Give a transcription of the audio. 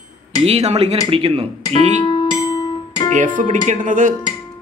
ഈ നമ്മളിങ്ങനെ പിടിക്കുന്നു. ഈ എഫ് പിടിക്കേണ്ടുന്നത്.